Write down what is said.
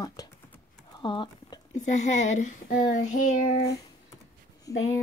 Hot. It's a head, a hair band.